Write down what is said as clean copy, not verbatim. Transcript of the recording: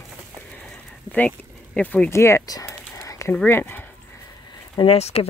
I think if we can rent an excavator.